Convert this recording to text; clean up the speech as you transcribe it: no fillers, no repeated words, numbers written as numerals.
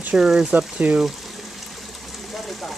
Is up to 75.